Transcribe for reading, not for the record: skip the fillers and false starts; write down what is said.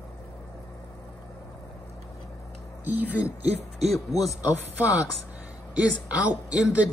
Even if it was a fox, it's out in the